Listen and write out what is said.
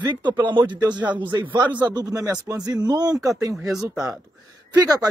Victor, pelo amor de Deus, eu já usei vários adubos nas minhas plantas e nunca tenho resultado. Fica com a